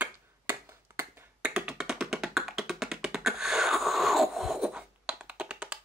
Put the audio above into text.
(no speech)